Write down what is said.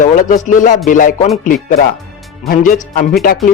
जवळच असलेला bell icon click करा, म्हणजेच आम्ही टाकलेली.